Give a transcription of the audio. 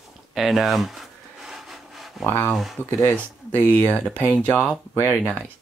And wow, look at this. The paint job, very nice.